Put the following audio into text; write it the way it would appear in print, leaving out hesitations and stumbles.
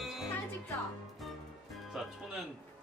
사진 찍자. 자, 초는.